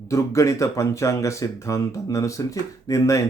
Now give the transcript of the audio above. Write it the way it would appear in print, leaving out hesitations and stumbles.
దృగ్గణిత పంచాంగ సిద్ధాంతాన్ని అనుసరించి నిర్ణయం.